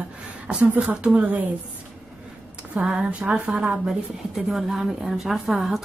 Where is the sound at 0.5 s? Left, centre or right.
Centre.